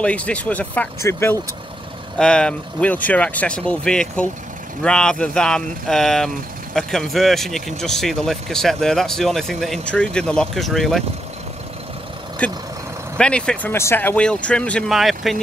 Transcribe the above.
This was a factory built wheelchair accessible vehicle rather than a conversion. You can just see the lift cassette there. That's the only thing that intrudes in the lockers, really. Could benefit from a set of wheel trims, in my opinion.